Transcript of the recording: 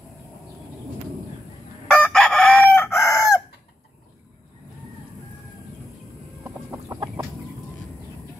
(no speech)